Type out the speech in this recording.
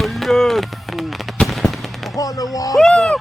Jezu! Ale ładne!